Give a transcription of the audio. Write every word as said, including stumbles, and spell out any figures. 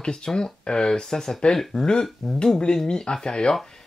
Question, euh, ça s'appelle le double ennemi inférieur.